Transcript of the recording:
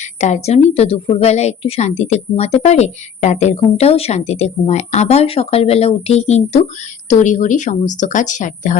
তার জন্যই তো দুপুরবেলা একটু শান্তিতে ঘুমাতে পারে, রাতের ঘুমটাও শান্তিতে ঘুমায়। আবার সকালবেলা উঠেই কিন্তু তড়িহড়ি সমস্ত কাজ সারতে হয়।